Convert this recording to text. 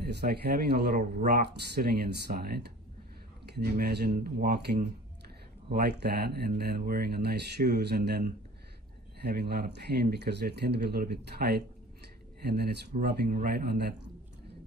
It's like having a little rock sitting inside. Can you imagine walking like that and then wearing a nice shoes and then having a lot of pain because they tend to be a little bit tight, and then it's rubbing right on that.